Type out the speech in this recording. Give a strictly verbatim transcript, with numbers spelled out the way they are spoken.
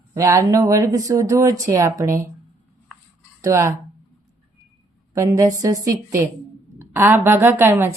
હવે આરનો વર્ગ શોધવો છે આપણે, તો આ પંદરસો સિત્તેર આ ભાગાકારમાં.